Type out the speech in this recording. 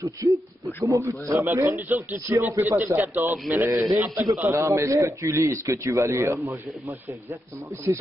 Tout de suite. Comment veux-tu te Ouais, mais à rappeler condition que tu te souviennes que si on fait pas c'était le ça? 14, mais là, tu te rappelles Mais tu veux pas. Non, mais ce que tu lis, ce que tu vas lire. Moi, c'est exactement comme C'est.